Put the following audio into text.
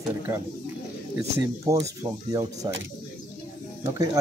Serikali. It's imposed from the outside. Okay.